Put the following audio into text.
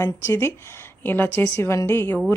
మంచిది. ఇలా చేసి ఇవ్వండి. ఎవరు.